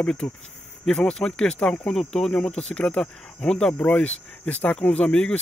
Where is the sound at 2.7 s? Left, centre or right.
Left.